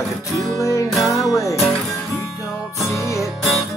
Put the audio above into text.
Like a two-lane highway, you don't see it.